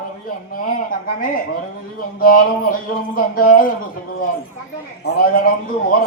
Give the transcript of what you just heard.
அண்ணா தங்கமே, வருவிதி வந்தாலும் வலையிலும் தங்காது என்று சொல்லுவார். அடகடந்து ஓர.